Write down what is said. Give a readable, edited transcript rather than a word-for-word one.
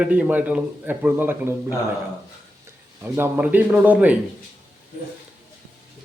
ടീമായിട്ടാണ് എപ്പോഴും നടക്കണത്, പിടിക്കണത്. അപ്പൊ നമ്മുടെ ടീമിനോട് പറഞ്ഞേ.